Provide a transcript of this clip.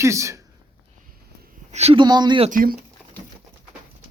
Şu dumanlıyı atayım.